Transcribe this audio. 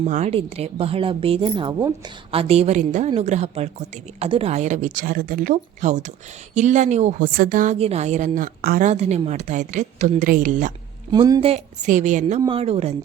ಮಾಡಿದರೆ ಬಹಳ ಬೇಗ ನಾವು ಆ ದೇವರಿಂದ ಅನುಗ್ರಹ ಪಡ್ಕೋತೀವಿ. ಅದು ರಾಯರ ವಿಚಾರದಲ್ಲೂ ಹೌದು. ಇಲ್ಲ, ನೀವು ಹೊಸದಾಗಿ ರಾಯರನ್ನು ಆರಾಧನೆ ಮಾಡ್ತಾಯಿದ್ರೆ ತೊಂದರೆ ಇಲ್ಲ, ಮುಂದೆ ಸೇವೆಯನ್ನು ಮಾಡುವರಂತೆ.